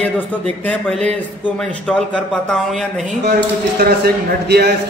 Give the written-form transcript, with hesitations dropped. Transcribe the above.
ये दोस्तों देखते हैं पहले इसको मैं इंस्टॉल कर पाता हूँ या नहीं। पर कुछ इस तरह से एक नट दिया है।